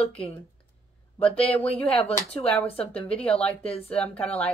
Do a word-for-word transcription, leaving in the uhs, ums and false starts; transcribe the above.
Looking. But then when you have a two hour something video like this, I'm kind of like,